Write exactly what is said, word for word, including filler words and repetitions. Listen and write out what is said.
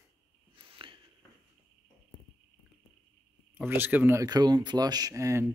I've just given it a coolant flush and